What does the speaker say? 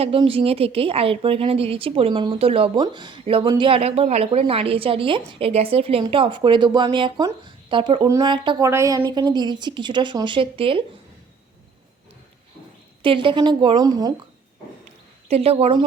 একদম ঝিঙে থেকেই। আর এরপর এখানে দিয়ে দিচ্ছি পরিমাণ মতো লবণ। লবণ দিয়ে আরও একবার ভালো করে নাড়িয়ে চাড়িয়ে এর গ্যাসের ফ্লেমটা অফ করে দেবো আমি এখন। তারপর অন্য একটা কড়াইয়ে আমি এখানে দিয়ে দিচ্ছি কিছুটা সর্ষের তেল। তেলটা এখানে গরম হোক। তেলটা গরম।